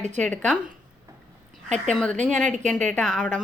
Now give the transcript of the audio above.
അടിച്ചെടുക്കാം. അറ്റം മുതൽ ഞാൻ അടിക്കേണ്ട കേട്ടോ. അവിടെ.